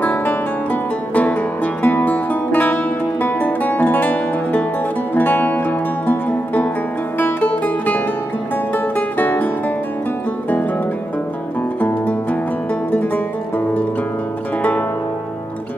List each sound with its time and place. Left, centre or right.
0.0 s music: left
7.2 s music: left
11.8 s music: left
14.6 s music: left